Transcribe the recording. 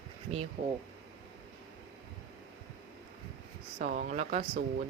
มี 6 2 แล้วก็ 0